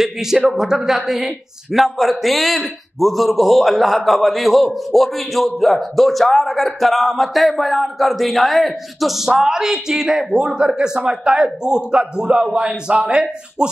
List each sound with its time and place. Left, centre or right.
0.0 s a man's voice: centre